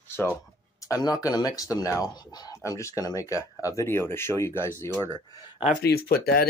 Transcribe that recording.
So I'm not going to mix them now. I'm just going to make a video to show you guys the order. After you've put that